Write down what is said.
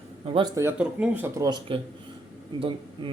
Бачите, я торкнувся трошки до.